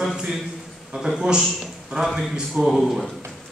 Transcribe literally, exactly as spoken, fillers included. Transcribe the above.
Інспекції, а також радник міського голови.